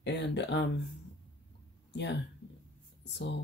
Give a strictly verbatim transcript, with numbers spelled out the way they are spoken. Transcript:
And, um, yeah, so.